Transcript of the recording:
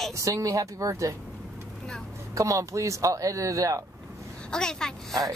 Sing me happy birthday. No. Come on, please. I'll edit it out. Okay, fine. All right.